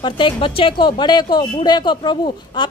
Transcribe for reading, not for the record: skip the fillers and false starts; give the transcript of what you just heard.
प्रत्येक बच्चे को, बड़े को, बूढ़े को प्रभु आप।